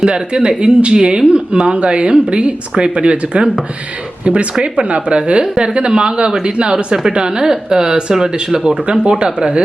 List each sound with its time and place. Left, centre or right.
0.0 s speech: right
4.6 s speech: right